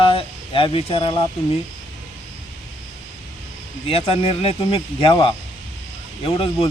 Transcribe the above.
या विचाराला तुम्ही याचा निर्णय तुम्ही घ्यावा, एवढंच बोल.